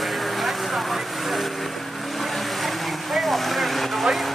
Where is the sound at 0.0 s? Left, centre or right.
Centre.